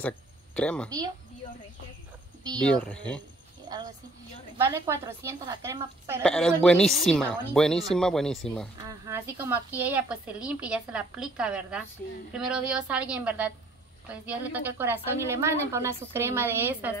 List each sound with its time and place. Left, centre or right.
0.6 s speech: centre
0.8 s a woman's voice: centre
2.6 s speech: centre
3.6 s a woman's voice: centre
6.2 s speech: centre
8.8 s a woman's voice: centre